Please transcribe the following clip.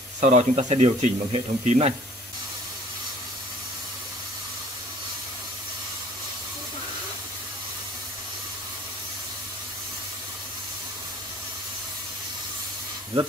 Sau đó chúng ta sẽ điều chỉnh bằng hệ thống phím này. Rất